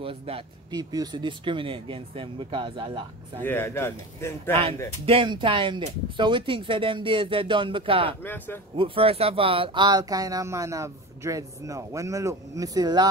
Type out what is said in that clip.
Was that people used to discriminate against them because of locks. And yeah, that dem time there. Dem time there. So we think say them days they're done because first of all, all kind of man have dreads now. When me look, me see.